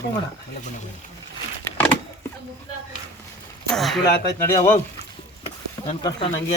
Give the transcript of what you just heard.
ಮುಚ್ಚಳ ಹಾಕಾಯ್ತು, ನಡಿಯ ಹೋಗ್. ನನ್ನ ಕಷ್ಟ ನಂಗೆ.